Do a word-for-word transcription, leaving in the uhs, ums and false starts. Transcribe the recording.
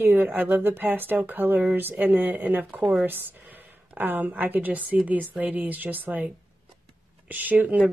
Cute. I love the pastel colors in it, and of course, um, I could just see these ladies just like shooting the